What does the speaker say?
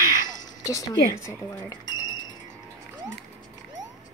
Just don't even say the word.